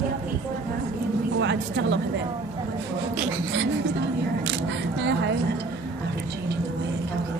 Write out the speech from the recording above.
وعاد اشتغلوا هذول. After changing the way it calculates.